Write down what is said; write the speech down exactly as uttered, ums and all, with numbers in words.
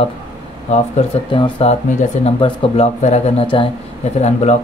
आप ऑफ कर सकते हैं और साथ में जैसे नंबर्स को ब्लॉक वगैरह करना चाहें या फिर अनब्लॉक।